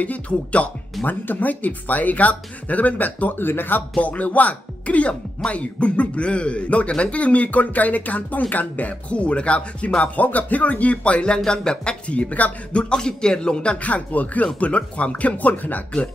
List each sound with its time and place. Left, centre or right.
0.0 s speech: left
1.0 s speech: left
3.4 s speech: left
4.0 s speech: left
10.2 s speech: left
12.9 s speech: centre; by 15.8 s left